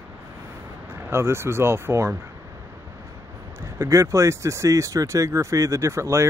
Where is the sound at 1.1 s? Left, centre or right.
Right.